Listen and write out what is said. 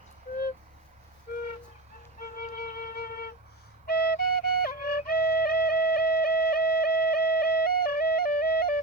(no speech)